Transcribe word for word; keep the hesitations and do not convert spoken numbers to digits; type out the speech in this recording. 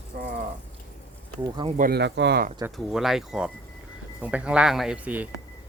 ก็ ถูข้างบนแล้วก็จะถูไล่ขอบ ลงไปข้างล่างนะ FC.